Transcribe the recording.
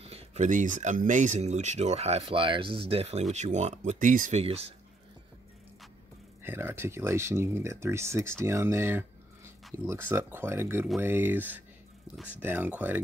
For these amazing Luchador Highflyers, this is definitely what you want with these figures. Head articulation, you can get that 360 on there. He looks up quite a good ways. Looks down quite a